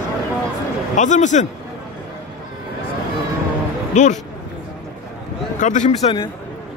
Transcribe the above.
Hazır mısın? Dur. Kardeşim bir saniye.